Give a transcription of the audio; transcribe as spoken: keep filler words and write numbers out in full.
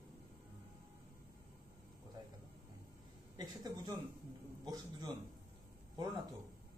কোথায় গেল? একসাথে বুঝন বসে দুজন হলো না তো।